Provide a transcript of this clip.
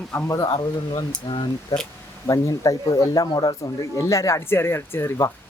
50 60 രൂപ നിക്കർ, ബനിയൻ ടൈപ്പ് എല്ലാ മോഡൽസും ഉണ്ട്. എല്ലാവരും അടിച്ചേറി അടിച്ചേറി വാ.